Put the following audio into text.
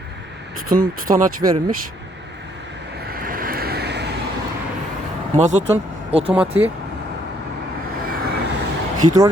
Tutanaç verilmiş. Mazotun otomatiği hidrolik.